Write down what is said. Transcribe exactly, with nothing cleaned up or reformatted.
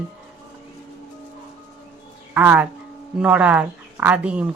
আর নড়ার আদিম।